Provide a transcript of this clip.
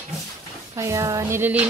Kaya nililinis.